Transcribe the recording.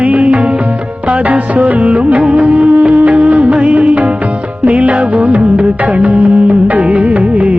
அது சொல்லும் உண்மை நிலவொன்று கண்டே.